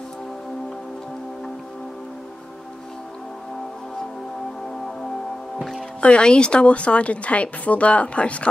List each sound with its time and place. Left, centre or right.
5.6 s music: centre
5.9 s a woman's voice: left